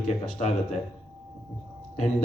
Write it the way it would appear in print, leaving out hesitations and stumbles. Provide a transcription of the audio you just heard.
ಕಷ್ಟ ಆಗುತ್ತೆ. ಆ್ಯಂಡ್.